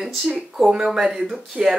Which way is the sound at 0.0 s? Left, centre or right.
Centre.